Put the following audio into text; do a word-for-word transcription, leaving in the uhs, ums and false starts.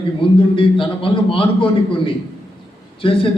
ముందుండి తన పనులు మానుకొని కొన్ని చేసే.